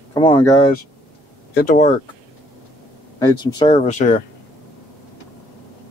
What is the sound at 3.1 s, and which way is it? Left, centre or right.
Speech, centre.